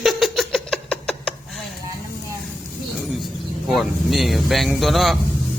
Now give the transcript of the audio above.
เอาไว้ร้านน้ำแน่นี่ พ่นมีแบ่งตัวเนาะ